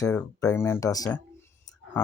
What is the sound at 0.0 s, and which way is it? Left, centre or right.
Speech, centre.